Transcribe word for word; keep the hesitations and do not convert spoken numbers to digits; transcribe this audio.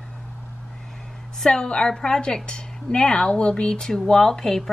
So our project now will be to wallpaper.